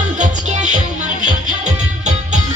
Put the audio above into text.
गज के हमर घघरा।